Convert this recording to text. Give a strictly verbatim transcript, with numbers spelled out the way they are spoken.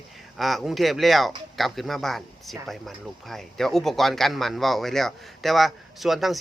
อ่ากรุงเทพแล้วกลับขึ้นมาบ้านสิไปหมันลูกไผ่แต่ว่าอุปกรณ์การหมันเว้าไว้แล้ว แต่ว่าส่วนทั้ง